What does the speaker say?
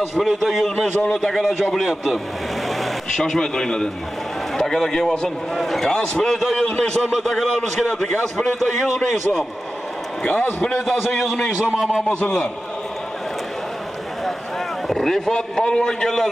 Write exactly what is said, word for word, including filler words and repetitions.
Plita yuz ming so'mlik takalar chopilyapti. Shoshmay turinglar endi. Takalar kelib olsin. Gaz plita yuz ming so'mlik takalarimiz kelyapti. Gaz plita yuz ming so'm. Gaz plitasi yuz ming so'm, omon bo'lsinlar. Rifat polvon keldi.